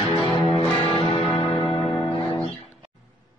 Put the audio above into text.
(no speech)